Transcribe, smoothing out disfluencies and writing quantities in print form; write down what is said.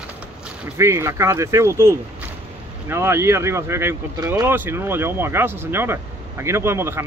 En fin, las cajas de cebo, todo. Y nada, allí arriba se ve que hay un contenedor, si no, nos lo llevamos a casa, señores. Aquí no podemos dejar